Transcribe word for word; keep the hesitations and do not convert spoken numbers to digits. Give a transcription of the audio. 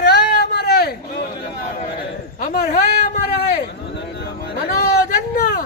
अमर है, अमर है, अमर है మనోజన్న.